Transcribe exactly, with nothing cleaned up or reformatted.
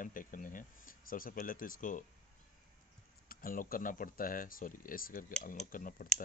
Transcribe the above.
Taken नहीं है। सबसे पहले तो इसको अनलॉक करना पड़ता है, सॉरी ऐसे करके अनलॉक करना पड़ता है।